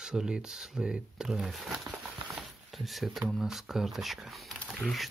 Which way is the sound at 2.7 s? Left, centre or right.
Centre.